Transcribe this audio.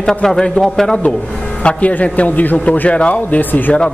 Através do operador. Aqui a gente tem um disjuntor geral desse gerador.